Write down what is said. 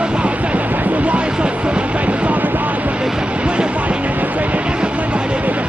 When you're fighting in the street and every.